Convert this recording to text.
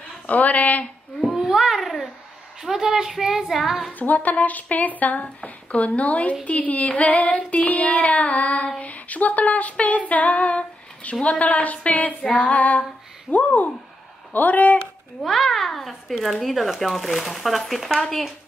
Ore. War! Svuota la spesa. Svuota la spesa, con noi ti divertirai. Svuota la spesa, svuota la spesa. Ore. Wow! La spesa al Lidl l'abbiamo presa un po' d'affettati.